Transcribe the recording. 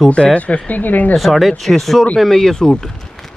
Suit है 650 की range है 650 रुपए में ये सूट।